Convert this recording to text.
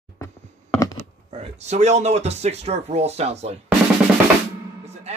Alright, so we all know what the six-stroke roll sounds like. It's an